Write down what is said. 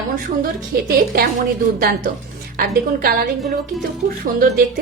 যেমন সুন্দর খেতে তেমনই দুর্দান্ত। আর দেখুন কালারিংগুলো কিন্তু খুব সুন্দর দেখতে।